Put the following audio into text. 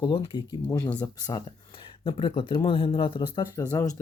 Колонки, які можна записати. Наприклад, ремонт генератора стартера завжди.